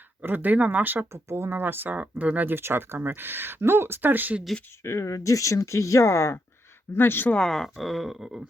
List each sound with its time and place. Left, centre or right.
0.2 s speech: right
1.1 s speech: right
2.0 s speech: right
2.5 s speech: right
4.8 s speech: left
6.9 s speech: left
7.3 s speech: centre